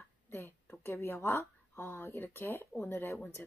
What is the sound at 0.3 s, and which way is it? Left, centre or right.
Speech, left.